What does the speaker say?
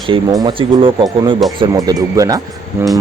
সেই মৌমাছিগুলো কখনোই বক্সের মধ্যে ঢুকবে না।